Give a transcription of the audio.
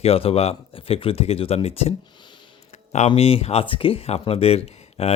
অথবা ফ্যাক্টরি থেকে জুতা নিচ্ছেন। আমি আজকে আপনাদের